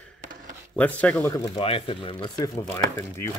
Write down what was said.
Let's take a look at Leviathan, man. Let's see if Leviathan, do you